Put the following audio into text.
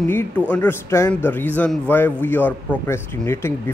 Need to understand the reason why we are procrastinating.